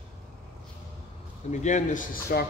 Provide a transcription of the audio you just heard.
And again, this is stock.